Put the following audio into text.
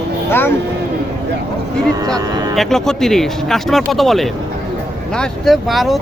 দাম 30 চাচ্ছে। 1,30,000। কাস্টমার কত বলে? লাস্টে 12।